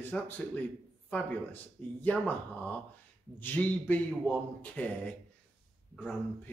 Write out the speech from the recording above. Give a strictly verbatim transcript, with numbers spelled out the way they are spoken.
It's absolutely fabulous Yamaha G B one K Grand Piano.